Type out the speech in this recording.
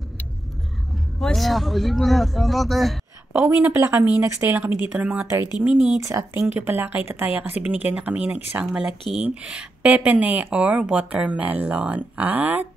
Pauwi na pala kami, nagstay lang kami dito ng mga 30 minutes at thank you pala kay Tataya kasi binigyan niya kami ng isang malaking pepene or watermelon. At